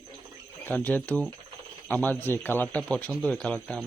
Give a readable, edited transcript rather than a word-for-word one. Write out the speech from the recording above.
কারণ যেহেতু আমার যে কালারটা পছন্দ, ওই কালারটা।